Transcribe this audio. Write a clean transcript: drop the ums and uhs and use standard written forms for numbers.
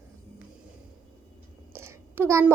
একটু গান।